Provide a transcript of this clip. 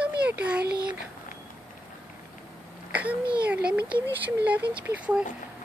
Come here, darling. Come here. Let me give you some lovin's before.